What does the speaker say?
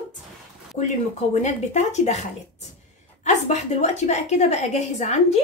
كل المكونات بتاعتي دخلت. أصبح دلوقتي بقى كده بقى جاهز عندي.